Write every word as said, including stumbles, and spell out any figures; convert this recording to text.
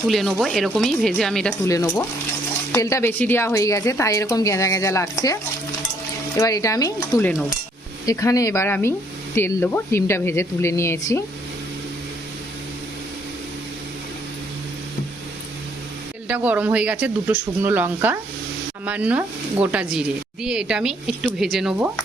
তুলে নেবো। এরকমই ভেজে আমি এটা তুলে নেবো। তেলটা বেশি দেওয়া হয়ে গেছে, তাই এরকম গেঁজা গেঁজা লাগছে। এবার এটা আমি তুলে নেব। এখানে এবার আমি তেল দেবো। ডিমটা ভেজে তুলে নিয়েছি। তেলটা গরম হয়ে গেছে, দুটো শুকনো লঙ্কা, সামান্য গোটা জিরে দিয়ে এটা আমি একটু ভেজে নেবো।